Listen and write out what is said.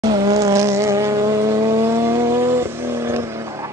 (no speech)